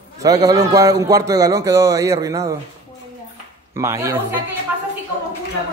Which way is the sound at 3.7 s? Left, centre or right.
Centre.